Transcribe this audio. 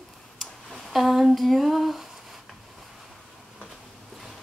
And yeah.